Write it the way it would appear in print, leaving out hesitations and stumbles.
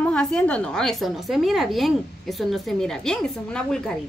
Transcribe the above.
Haciendo. No, eso no se mira bien, eso no se mira bien, eso es una vulgaridad.